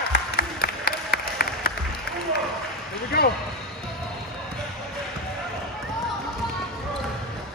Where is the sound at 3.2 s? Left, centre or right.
Left.